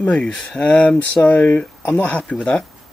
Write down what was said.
Move. So I'm not happy with that.